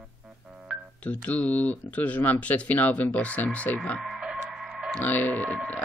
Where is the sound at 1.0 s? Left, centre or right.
Centre.